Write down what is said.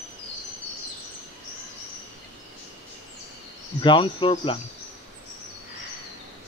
Ground floor plan.